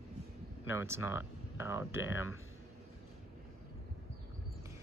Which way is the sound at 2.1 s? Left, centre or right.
Left.